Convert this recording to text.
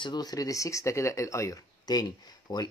2 3 d 6، ده كده ال iron. تاني هو.